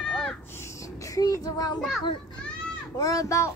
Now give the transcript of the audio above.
Trees around the park. We're about.